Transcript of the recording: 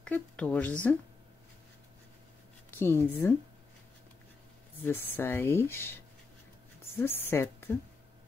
14, 15, 16, 17.